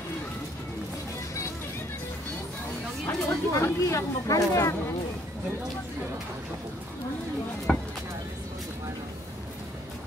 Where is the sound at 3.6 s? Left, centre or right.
Left.